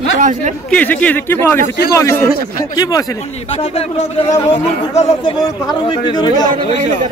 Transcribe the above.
কি হৈছে, কি হৈছে, কি পোৱা গৈছে, কি পোৱা গৈছে, কি পোৱা হৈছিলে? মোৰ দোকান আছে, মই।